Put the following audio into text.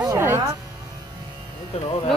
Look at all that.